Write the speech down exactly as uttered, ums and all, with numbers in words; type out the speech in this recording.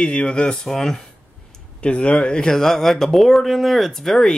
Easy with this one, because because like the board in there, it's very